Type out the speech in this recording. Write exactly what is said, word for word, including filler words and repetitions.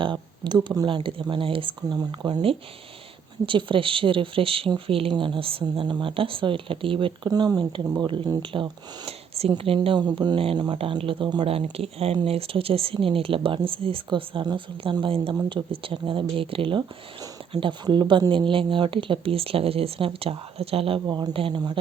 ధూపం లాంటిది ఏమైనా వేసుకున్నాం అనుకోండి, మంచి fresh refreshing feeling అని వస్తుంది అన్నమాట. సో ఇట్లా టీ పెట్టుకున్నాం. ఇంటి బోర్డు ఇంట్లో సింక్ నిండా ఉంటున్నాయి అన్నమాట అంట్లు తోమడానికి. అండ్ నెక్స్ట్ వచ్చేసి నేను ఇట్లా బన్స్ తీసుకొస్తాను. సుల్తాన్ బాద్ ఇంతకుముందు చూపించాను కదా బేకరీలో, అంటే ఆ ఫుల్ బన్ తినలేం కాబట్టి ఇట్లా పీస్ లాగా చేసినవి చాలా చాలా బాగుంటాయి అన్నమాట.